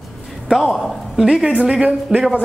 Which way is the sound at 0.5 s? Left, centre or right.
Centre.